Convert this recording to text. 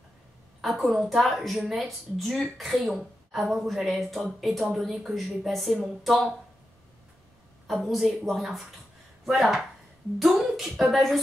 À Koh-Lanta, je mette du crayon avant le rouge à lèvres, étant donné que je vais passer mon temps à bronzer ou à rien foutre. Voilà. Donc, je